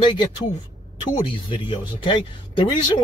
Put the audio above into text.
May get two of these videos, okay? The reason